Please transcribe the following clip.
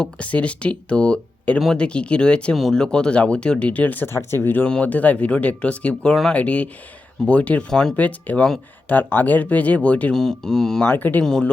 সিরিজটি। তো এর মধ্যে কী কী রয়েছে, মূল্য কত, যাবতীয় ডিটেলসে থাকছে ভিডিওর মধ্যে, তাই ভিডিওটি একটু স্কিপ করো না। এটি বইটির ফ্রন্ট পেজ এবং তার আগের পেজে বইটির মার্কেটিং মূল্য।